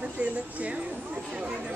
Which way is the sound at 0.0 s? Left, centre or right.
Right.